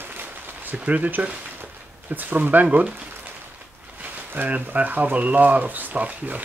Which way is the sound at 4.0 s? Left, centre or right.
Right.